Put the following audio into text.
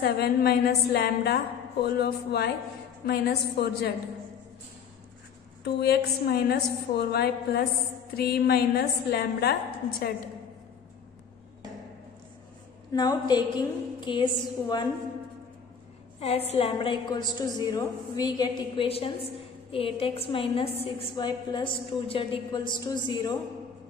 7 minus lambda whole of y minus 4z, 2x minus 4y plus 3 minus lambda z. Now taking case 1 as lambda equals to 0, we get equations 8x minus 6y plus 2z equals to 0.